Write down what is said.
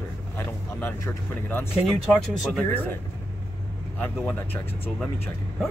I'm not in charge of putting it on. Can you talk to a superior? Like I said, I'm the one that checks it, so let me check it.